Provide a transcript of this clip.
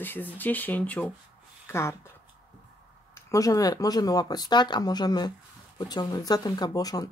Się z 10 kart. Możemy łapać tak, a możemy pociągnąć za ten kaboszon